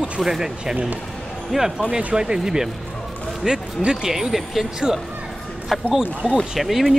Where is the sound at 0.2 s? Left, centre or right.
Centre.